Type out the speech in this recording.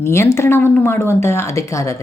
ನಿಯಂತ್ರಣವನ್ನು ಮಾಡುವಂತಹ ಅಧಿಕಾರ.